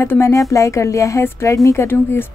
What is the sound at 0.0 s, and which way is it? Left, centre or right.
Speech, left.